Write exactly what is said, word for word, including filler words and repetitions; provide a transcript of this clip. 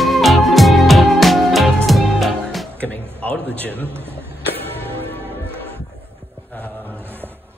Coming out of the gym. Um,